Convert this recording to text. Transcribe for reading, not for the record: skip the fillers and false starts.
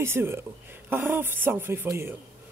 Hey Zero, I have something for you.